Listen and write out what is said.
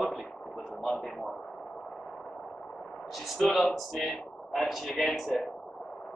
It was a Monday morning. She stood on the stage and she again said,